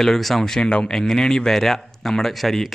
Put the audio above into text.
എല്ലാവർക്കും സംശയം ഉണ്ടാവും, എങ്ങനെയാണ് ഈ വിര നമ്മുടെ